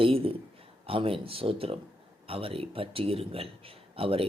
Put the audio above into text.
செய்து, ஆமென், சோத்திரம், அவரை பற்றியிருங்கள். அவரை.